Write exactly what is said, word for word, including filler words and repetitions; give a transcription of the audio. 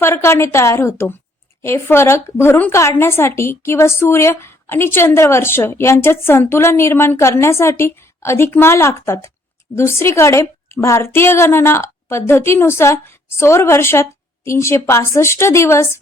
फरकाने तयार होतो. हे फरक भरून काढण्यासाठी किंवा सूर्य आणि चंद्रवर्ष यांच्यात संतुलन निर्माण करण्यासाठी अधिक माह लागतात. दुसरीकडे भारतीय गणना पद्धतीनुसार सौर वर्षात तीनशे पासष्ट दिवस.